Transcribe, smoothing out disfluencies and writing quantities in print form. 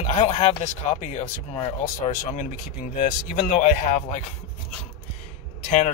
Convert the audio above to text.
I don't have this copy of Super Mario All-Stars, so I'm going to be keeping this, even though I have like 10 or